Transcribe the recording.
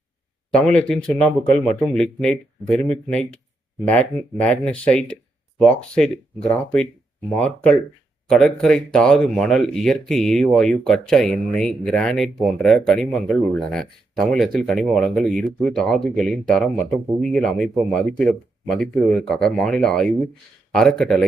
தமிழகத்தின் சுண்ணாம்புக்கல் மற்றும் lignite, பெர்மிக்னைட், magnesite, bauxite, graphite, மார்க்கல், கடற்கரை தாது மணல், இயற்கை எரிவாயு, கச்சா எண்ணெய், கிரானைட் போன்ற கனிமங்கள் உள்ளன. தமிழகத்தில் கனிம வளங்கள் இருப்பு, தாதுகளின் தரம் மற்றும் புவியியல் அமைப்பு மதிப்பிடுவதற்காக மாநில ஆய்வு அறக்கட்டளை.